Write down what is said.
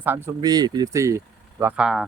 3.0V 44 ราคา